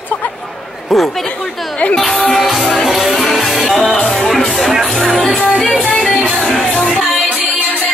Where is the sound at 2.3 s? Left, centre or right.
Centre.